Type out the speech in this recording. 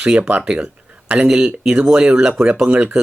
പാർട്ടികൾ അല്ലെങ്കിൽ ഇതുപോലെയുള്ള കുഴപ്പങ്ങൾക്ക്.